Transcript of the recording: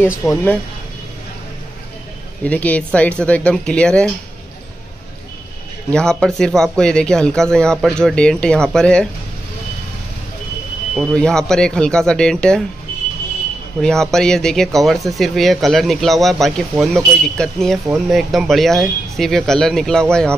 इस फ़ोन में। ये देखिए इस साइड से तो एकदम क्लियर है। यहाँ पर सिर्फ आपको ये देखिए हल्का सा यहाँ पर जो डेंट यहाँ पर है और यहाँ पर एक हल्का सा डेंट है और यहाँ पर ये देखिए कवर से सिर्फ ये कलर निकला हुआ है, बाकी फ़ोन में कोई दिक्कत नहीं है, फ़ोन में एकदम बढ़िया है, सिर्फ ये कलर निकला हुआ है यहाँ।